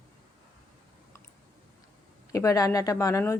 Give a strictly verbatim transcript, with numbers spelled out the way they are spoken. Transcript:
এবার রান্নাটা বানানোর।